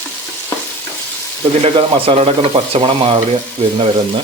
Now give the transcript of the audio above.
അപ്പോൾ ഇതിന്റെയൊക്കെ മസാലയുടെ ഒക്കെ ഒന്ന് പച്ചമണം മാറി വരുന്ന വരെ ഒന്ന്.